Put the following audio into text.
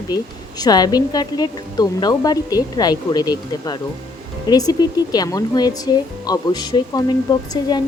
Soybean cutlet তোমরাও বাড়িতে try করে দেখতে পারো। রেসিপিটি কেমন হয়েছে অবশ্যই কমেন্ট বক্সে জানিও।